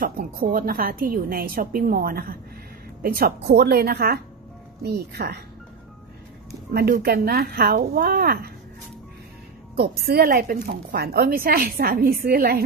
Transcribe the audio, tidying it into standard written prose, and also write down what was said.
ช็อปของโค้ชนะคะ ที่อยู่ใน shopping mall นะคะ เป็นช็อปโค้ชเลยนะคะ นี่ค่ะ มาดูกันนะคะว่า กบซื้ออะไรเป็นของขวัญโอ้ยไม่ใช่ สามีซื้ออะไร